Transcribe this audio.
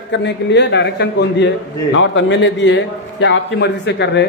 करने के लिए डायरेक्शन कौन दिए? नॉर्थ MLA दिए या आपकी मर्जी से कर रहे?